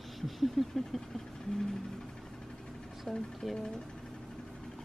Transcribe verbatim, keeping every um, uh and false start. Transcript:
So cute.